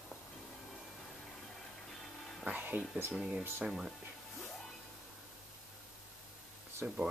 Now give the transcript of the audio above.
I hate this minigame so much. It's so boring.